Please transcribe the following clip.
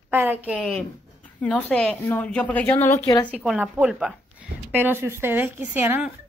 Para que no sé, no, yo, porque yo no lo quiero así con la pulpa. Pero si ustedes quisieran,